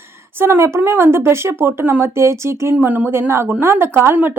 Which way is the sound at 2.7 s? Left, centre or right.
Right.